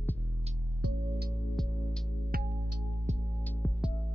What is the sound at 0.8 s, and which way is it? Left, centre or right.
Music, right.